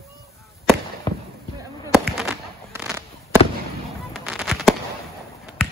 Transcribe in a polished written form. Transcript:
Wait, I'm gonna go upstairs.